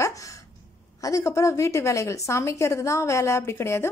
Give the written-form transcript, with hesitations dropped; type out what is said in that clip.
அதுக்கப்புறம் வீட்டு வேலைகள், சமைக்கிறது தான் வேலை அப்படி கிடையாது.